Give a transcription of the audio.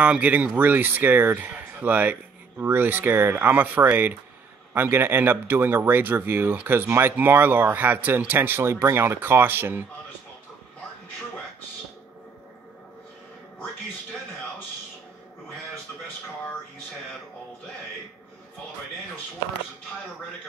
I'm getting really scared. Like, really scared. I'm afraid I'm going to end up doing a rage review because Mike Marlar had to intentionally bring out a caution. On his bumper, Martin Truex, Ricky Stenhouse, who has the best car he's had all day, followed by Daniel Suarez and Tyler Reddick.